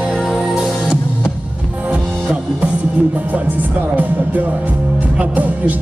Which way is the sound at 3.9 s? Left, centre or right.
Right.